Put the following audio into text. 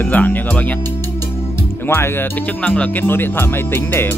Đơn giản nha các bác nhé. Ngoài cái chức năng là kết nối điện thoại máy tính để.